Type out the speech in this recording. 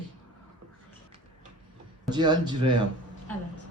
Ciğer Cireyan. Evet.